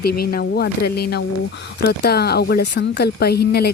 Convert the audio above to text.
ನಾವು ಅದರಲ್ಲಿ ನಾವು ವ್ರತ, ಅವುಗಳ ಸಂಕಲ್ಪ, ಹಿನ್ನೆಲೆ.